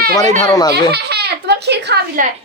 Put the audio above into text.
তোমার এই ধারণা যে হ্যাঁ, তোমার ক্ষীর খাওয়াবি।